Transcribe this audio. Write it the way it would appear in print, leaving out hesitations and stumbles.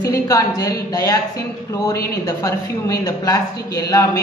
Silicon gel, dioxin, chlorine, இந்த perfume, இந்த plastic எல்லாமே.